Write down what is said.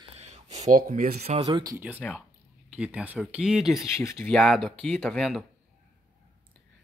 O foco mesmo são as orquídeas, né, ó. Aqui tem essa orquídea, esse chifre de veado aqui, tá vendo?